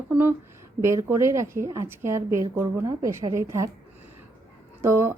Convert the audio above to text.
কখনো বের করেই রাখি, আজকে আর বের করব না, প্রেশারেই থাক। তো।